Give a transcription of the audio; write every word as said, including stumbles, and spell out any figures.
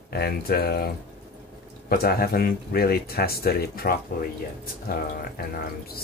And uh, but I haven't really tested it properly yet, uh, and I'm